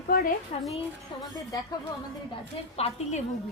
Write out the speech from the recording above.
পরে আমি তোমাদের দেখাবো আমাদের গাছের পাতিলেবু।